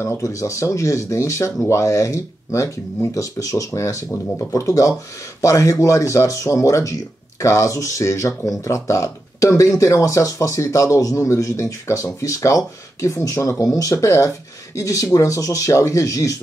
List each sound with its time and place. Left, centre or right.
0.0 s speech: left